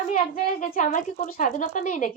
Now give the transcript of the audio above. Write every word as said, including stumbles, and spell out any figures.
আমি এক জায়গায় গেছি, আমার কি কোনো স্বাধীনতা নেই নাকি?